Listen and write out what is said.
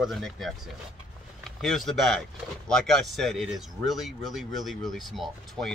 Other knickknacks in. Here's the bag. Like I said, it is really, really, really, really small. 20.